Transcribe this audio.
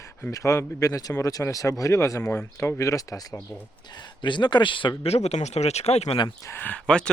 Гомірка. Але, бідно, в цьому році вона все обгоріла зимою, то відросте, слава Богу. Друзі, ну коротше, все, біжу, бо тому що вже чекають мене. Вас.